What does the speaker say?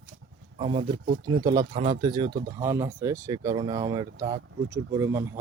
আমাদের পত্নীতলা থানাতে যেহেতু ধান আছে, সে কারণে আমের দাগ প্রচুর পরিমাণ হয়।